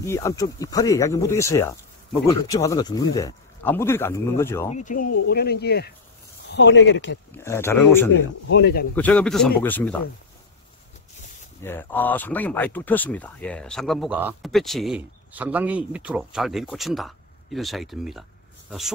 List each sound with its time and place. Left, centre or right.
0.0 s speech: centre
4.6 s speech: left
5.3 s speech: left
7.3 s speech: centre
8.5 s speech: left
8.9 s speech: centre
11.6 s speech: centre